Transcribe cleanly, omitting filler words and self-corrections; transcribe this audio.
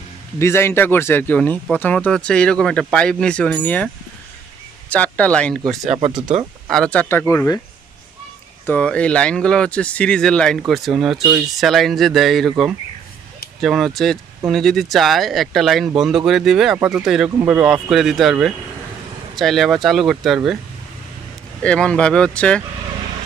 ডিজাইনটা করছে আর কি উনি। প্রথমত হচ্ছে এইরকম একটা পাইপ নিচে উনি নিয়ে চারটা লাইন করছে, আপাতত আরও চারটা করবে। তো এই লাইনগুলো হচ্ছে সিরিজের লাইন করছে উনি, হচ্ছে ওই স্যালাইন যে দেয় এরকম, যেমন হচ্ছে উনি যদি চায় একটা লাইন বন্ধ করে দিবে, আপাতত এরকমভাবে অফ করে দিতে পারবে, চাইলে আবার চালু করতে পারবে। এমনভাবে হচ্ছে।